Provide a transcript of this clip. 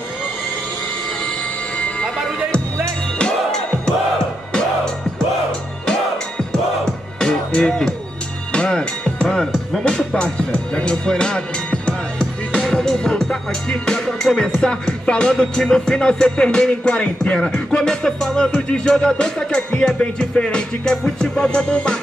Faz barulho aí, moleque! Ei, ei. Mano, vamos por parte, né? Já que não foi nada. Mano, então vamos voltar aqui pra começar falando que no final você termina em quarentena. Começou falando de jogador, só que aqui é bem diferente. Quer futebol, vamos marcar.